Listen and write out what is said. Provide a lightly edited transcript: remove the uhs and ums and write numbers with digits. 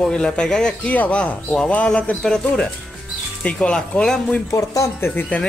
Y le pegáis aquí abajo o abajo la temperatura. Y con las colas es muy importante, si tenéis.